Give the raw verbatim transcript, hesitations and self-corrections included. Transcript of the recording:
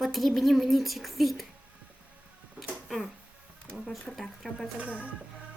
Потрібні мені ці квіти. А, ого, що так, треба забирати.